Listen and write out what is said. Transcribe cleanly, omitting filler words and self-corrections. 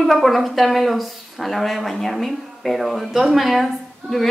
Disculpa por no quitármelos a la hora de bañarme, pero de todas maneras.